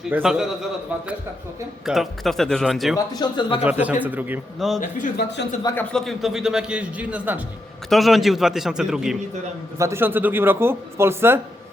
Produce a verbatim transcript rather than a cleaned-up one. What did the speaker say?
Bez dwa zero zero dwa też caps lockiem? Kto, kto wtedy rządził? dwa tysiące dwa W dwa tysiące drugim. No, Jak piszesz dwa tysiące dwa caps lockiem, to wyjdą jakieś dziwne znaczki. Kto rządził w dwa tysiące drugim? W dwa tysiące drugim roku w Polsce?